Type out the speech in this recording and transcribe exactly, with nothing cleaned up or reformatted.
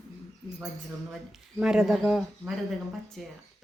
വജ്രം എന്ന് പറഞ്ഞ മരതക. മരതകം പച്ചയാ.